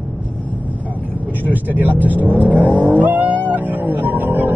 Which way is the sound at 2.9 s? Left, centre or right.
Right.